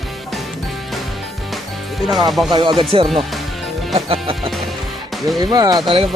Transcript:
Ito nakaabang kayo agad, sir, no? Yung iba, talagang.